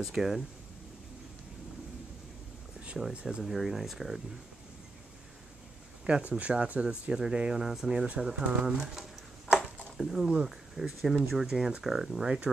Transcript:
Is good. She always has a very nice garden. Got some shots of this the other day when I was on the other side of the pond. And oh look, there's Jim and Georgianne's garden, right